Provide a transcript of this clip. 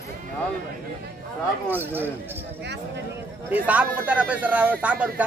நீ சாபம் கொடுத்தா நான் பேசுற சாம்பார்.